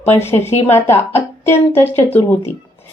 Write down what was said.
पण शचीमाता अत्यंत चतुर होती.